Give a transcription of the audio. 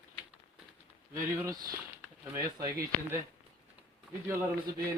Veriyoruz. Emeğe saygı içinde. Videolarımızı beğenin.